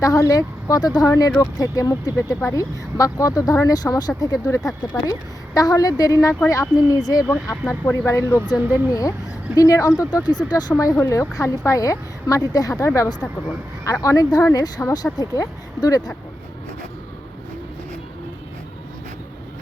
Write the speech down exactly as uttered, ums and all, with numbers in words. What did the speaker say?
তাহলে কত ধরনের রোগ থেকে মুক্তি পেতে পারি বা কত ধরনের সমস্যা থেকে দূরে থাকতে পারি। তাহলে দেরি না করে আপনি নিজে এবং আপনার পরিবারের লোকজনদের নিয়ে দিনের অন্তত কিছুটা সময় হলেও খালি পায়ে মাটিতে হাঁটার ব্যবস্থা করুন আর অনেক ধরনের সমস্যা থেকে দূরে থাকুন।